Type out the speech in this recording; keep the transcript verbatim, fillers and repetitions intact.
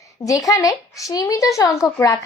যেখানে সীমিত সংখ্যক রাখাল।